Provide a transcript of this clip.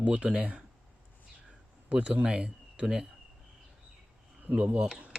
บูทตัวเนี้ย บูทข้างในตัวเนี้ย หลวมออก